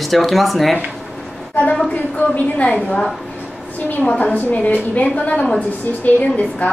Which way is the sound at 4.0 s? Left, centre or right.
Left.